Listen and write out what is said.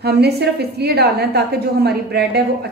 हमने सिर्फ इसलिए डालना है ताकि जो हमारी ब्रेड है वो।